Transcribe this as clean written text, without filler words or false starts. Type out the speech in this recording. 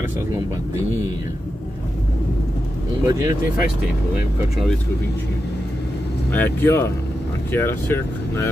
Essas lombadinhas. Lombadinha tem faz tempo, eu lembro que a última vez que eu vim tinha. Aí aqui, ó, aqui era cerca, na